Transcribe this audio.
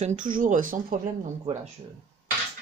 Toujours sans problème, donc voilà, je.